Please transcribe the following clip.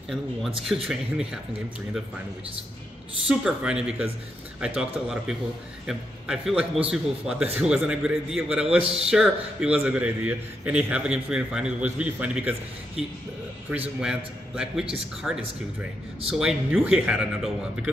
And one skill drain, and it happened game 3 in the final, which is super funny because I talked to a lot of people and I feel like most people thought that it wasn't a good idea, but I was sure it was a good idea. And it happened in 3 in the final. It was really funny because Chris went Black Witch's card is skill drain, so I knew he had another one because.